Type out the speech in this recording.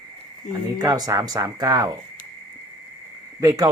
อันนี้ 9339 ได้